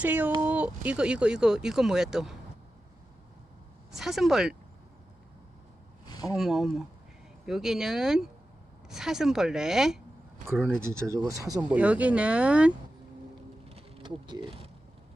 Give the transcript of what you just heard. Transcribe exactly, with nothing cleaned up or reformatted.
보세요. 이거 이거 이거 이거 뭐야 또? 사슴벌. 어머 어머. 여기는 사슴벌레. 그러네, 진짜 저거 사슴벌레. 여기는 토끼.